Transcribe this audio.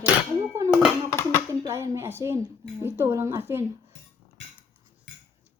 Ayoko nang ano kasi may timpla yan, may asin. Dito walang asin.